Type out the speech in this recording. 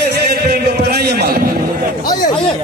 State Bank lo penai mal.